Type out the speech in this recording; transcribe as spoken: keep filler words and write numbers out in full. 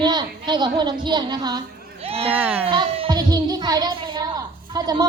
ให้กับห้วยน้ำเที่ยงนะคะ จ้า ถ้าปฏิทินที่ใครได้ไปแล้วอ่ะถ้าจะมอบ